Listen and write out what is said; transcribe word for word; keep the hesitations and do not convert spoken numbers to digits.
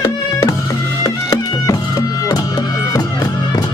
(no speech)